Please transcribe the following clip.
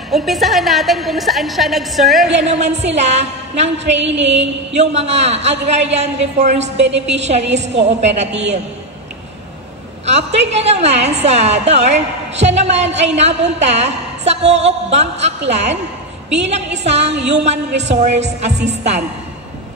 Umpisahan natin kung saan siya nag-serve. Yan naman sila ng training yung mga Agrarian Reforms Beneficiaries Cooperative. After niya naman sa DAR, siya naman ay napunta sa Co-op Bank Aklan bilang isang Human Resource Assistant.